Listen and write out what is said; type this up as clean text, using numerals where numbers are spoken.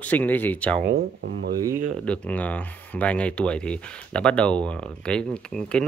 Sinh đây thì cháu mới được vài ngày tuổi thì đã bắt đầu cái.